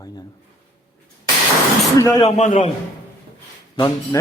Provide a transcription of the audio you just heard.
Aynen. Bismillahirrahmanirrahim. Lan ne?